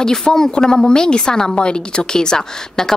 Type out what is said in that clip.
Fomu kuna mambo mengi sana ambayo yalijitokeza na kama